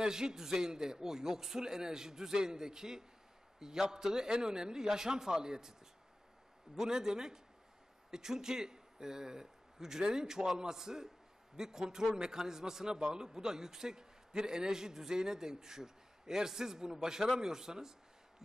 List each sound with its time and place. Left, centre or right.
0.0 s a man's voice: centre
6.8 s a man's voice: centre